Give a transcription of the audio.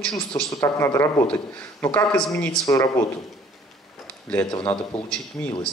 Чувство, что так надо работать. Но как изменить свою работу? Для этого надо получить милость.